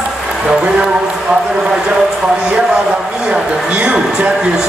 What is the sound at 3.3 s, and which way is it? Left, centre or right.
Speech, centre.